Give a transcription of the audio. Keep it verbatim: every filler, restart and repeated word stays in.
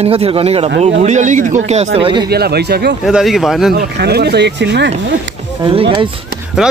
कतिखेर गर्ने केटा भुँडी अलिकति कोक्या जस्तो भयो कि बेला भइसक्यो। यता अलिकति भएन नि। खानुपर्छ एकछिनमा। गाइस।